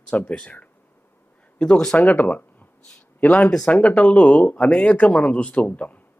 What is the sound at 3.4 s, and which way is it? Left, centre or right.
Speech, centre.